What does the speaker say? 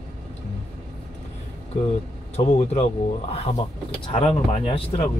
저보고 그러더라고. 막 자랑을 많이 하시더라고요.